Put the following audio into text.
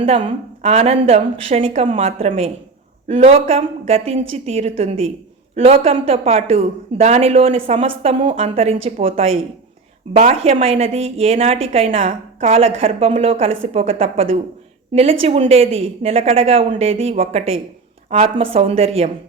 అందం, ఆనందం క్షణికం మాత్రమే. లోకం గతించి తీరుతుంది. లోకంతో పాటు దానిలోని సమస్తము అంతరించిపోతాయి. బాహ్యమైనది ఏనాటికైనా కాలగర్భంలో కలిసిపోక తప్పదు. నిలిచి ఉండేది, నిలకడగా ఉండేది ఒక్కటే, ఆత్మ సౌందర్యం.